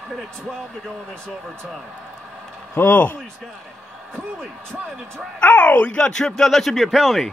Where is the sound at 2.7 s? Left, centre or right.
Left.